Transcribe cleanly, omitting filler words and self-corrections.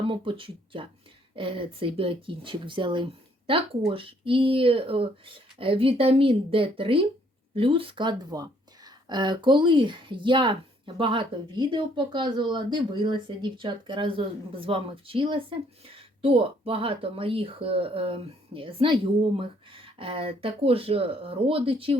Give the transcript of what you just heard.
Самопочуття. Цей біотинчик взяли. Також і вітамін D3 плюс К2. Коли я багато відео показувала, дивилася, дівчатки, разом з вами вчилася, то багато моїх знайомих, також родичів.